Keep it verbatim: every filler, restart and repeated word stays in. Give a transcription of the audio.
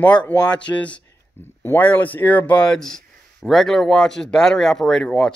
Smart watches, wireless earbuds, regular watches, battery operated watches.